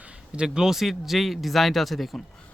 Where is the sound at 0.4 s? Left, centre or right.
Centre.